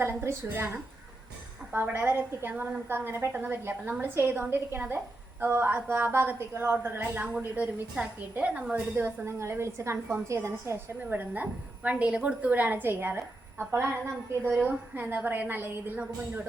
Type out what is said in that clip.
സ്ഥലം തൃശ്ശൂരാണ്. അപ്പോൾ അവിടെ വരെ എത്തിക്കാന്ന് പറഞ്ഞാൽ നമുക്ക് അങ്ങനെ പെട്ടെന്ന് പറ്റില്ല. അപ്പം നമ്മൾ ചെയ്തുകൊണ്ടിരിക്കണത് അപ്പോൾ ആ ഭാഗത്തേക്കുള്ള ഓർഡറുകളെല്ലാം കൂടിയിട്ട് ഒരുമിച്ചാക്കിയിട്ട് നമ്മളൊരു ദിവസം നിങ്ങളെ വിളിച്ച് കൺഫേം ചെയ്തതിന് ശേഷം ഇവിടുന്ന് വണ്ടിയിൽ കൊടുത്തുവിടുകയാണ് ചെയ്യാറ്. അപ്പോഴാണ് നമുക്കിതൊരു എന്താ പറയുക, നല്ല രീതിയിൽ നമുക്ക് മുന്നോട്ട്.